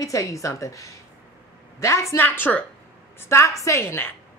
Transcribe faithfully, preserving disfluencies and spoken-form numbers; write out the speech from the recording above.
Me tell you something. That's not true. Stop saying that.